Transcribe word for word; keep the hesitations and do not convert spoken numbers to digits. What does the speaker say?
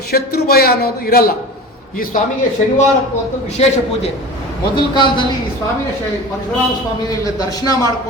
ಶತ್ರು ಭಯ ಅನ್ನೋದು ಇರಲ್ಲ. ಈ ಸ್ವಾಮಿಗೆ ಶನಿವಾರ ಹೊತ್ತು ವಿಶೇಷ ಪೂಜೆ. ಮೊದಲ ಕಾಲದಲ್ಲಿ ಈ ಸ್ವಾಮಿನ ಶ ಪರಶುರಾಮ ಸ್ವಾಮಿನ ಇಲ್ಲಿ ದರ್ಶನ ಮಾಡ್ಕೊಂಡು.